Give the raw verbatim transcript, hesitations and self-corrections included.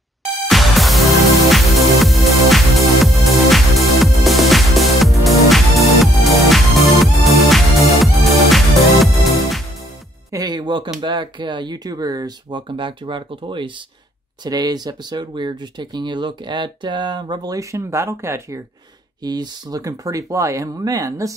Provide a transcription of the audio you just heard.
Hey, welcome back, uh, YouTubers. Welcome back to Radical Toys. Today's episode, we're just taking a look at uh, Revelation Battle Cat here. He's looking pretty fly, and man, this